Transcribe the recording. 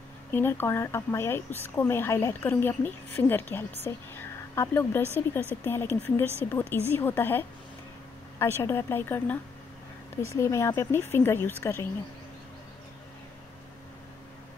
Inner corner of my eye, उसको मैं highlight करूँगी अपनी फिंगर की हेल्प से। आप लोग ब्रश से भी कर सकते हैं, लेकिन फिंगर से बहुत इजी होता है eye shadow apply करना, तो इसलिए मैं यहाँ पे अपनी फिंगर यूज़ कर रही हूँ।